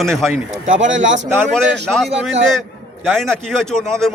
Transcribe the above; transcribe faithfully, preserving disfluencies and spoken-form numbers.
হয়নি। তারপরে লাস্ট তারপরে লাস্ট মোমেন্টে জানি না কি হয়েছে ওনাদের।